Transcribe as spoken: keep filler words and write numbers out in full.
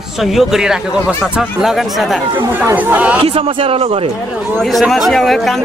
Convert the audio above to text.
सहयोग गरिराखेको अवस्था छ। लगन सदा। के समस्या रहलो घरे? ये समस्या है काम।